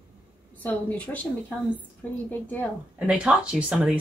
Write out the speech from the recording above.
So nutrition becomes a pretty big deal. And they taught you some of these